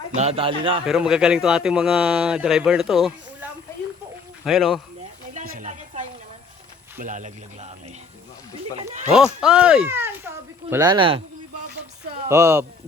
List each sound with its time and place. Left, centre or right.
0.1 s speech: right
0.9 s speech: centre
4.4 s speech: centre
5.3 s a sound: right
7.0 s speech: right
8.9 s speech: right
9.1 s speech: centre
12.3 s speech: centre